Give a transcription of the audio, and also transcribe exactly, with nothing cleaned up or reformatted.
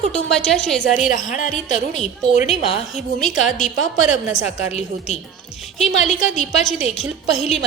कुटुंबाच्या शेजारी राहणारी तरुणी पौर्णिमा ही भूमिका दीपा परबनं साकारली होती. ही मालिका दीपाची देखील पहिली.